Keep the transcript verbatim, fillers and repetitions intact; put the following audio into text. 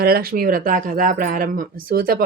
వరలక్ష్మీ వ్రత కథా ప్రారంభం. సూత.